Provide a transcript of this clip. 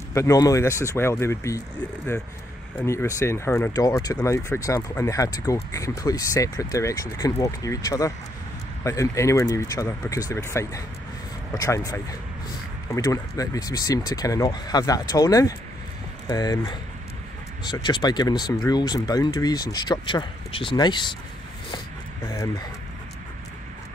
But normally this as well, they would be, Anita was saying her and her daughter took them out, for example, and they had to go completely separate directions. They couldn't walk near each other, like anywhere near each other, because they would fight or try and fight. And we don't, like, we seem to kind of not have that at all now. So just by giving them some rules and boundaries and structure, which is nice.